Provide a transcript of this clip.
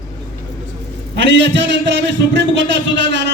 आणि याच्यानंतर आम्ही सुप्रीम कोर्टात सुद्धा जाणार.